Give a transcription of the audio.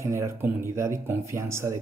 Generar comunidad y confianza de.